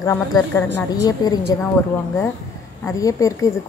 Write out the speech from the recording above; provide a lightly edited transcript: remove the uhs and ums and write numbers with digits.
கிராமத்தில் இருக்கிற நிறைய பேர் இங்கே தான் வருவாங்க. நிறைய பேருக்கு இது.